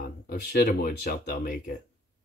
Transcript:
Of shittim wood shalt thou make it.